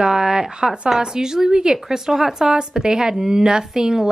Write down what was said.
Got hot sauce. Usually we get Crystal hot sauce, but they had nothing